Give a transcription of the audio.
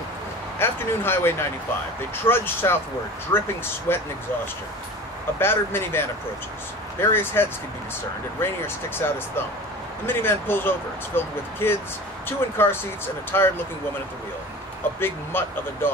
Afternoon Highway 95. They trudge southward, dripping sweat and exhaustion. A battered minivan approaches. Various heads can be discerned, and Rainier sticks out his thumb. The minivan pulls over. It's filled with kids, two in car seats, and a tired-looking woman at the wheel. A big mutt of a dog.